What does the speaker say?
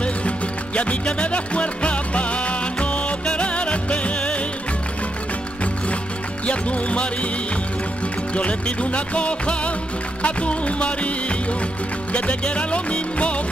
Y a mí que me dé fuerza para no quererte. Y a tu marido yo le pido una cosa, a tu marido que te quiera lo mismo.